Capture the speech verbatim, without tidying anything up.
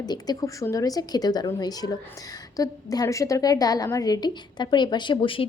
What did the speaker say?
দেখতে খুব সুন্দর হয়েছে, খেতেও দারুণ হয়েছিল। তো ঢ্যাঁড়সের তরকারি, ডাল আমার রেডি। তারপর এপাশে বসিয়ে।